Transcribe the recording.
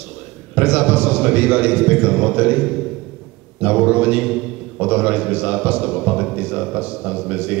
Pred zápasom sme bývali v peknom hoteli, na úrovni, odohrali sme zápas, to bol pamätný zápas, tam sme si